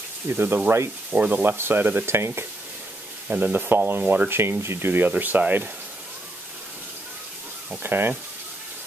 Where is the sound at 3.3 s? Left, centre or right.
Right.